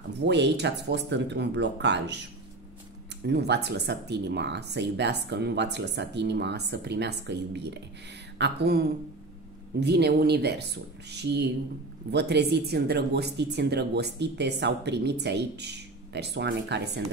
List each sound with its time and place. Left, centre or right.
0.2 s speech: right
3.3 s speech: right